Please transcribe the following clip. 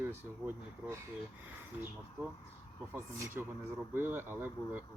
Сьогодні трохи з цим авто. По факту нічого не зробили, але були.